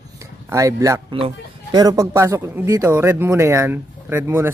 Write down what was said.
Ay black, no? Pero pagpasok dito, red muna yan. Red muna.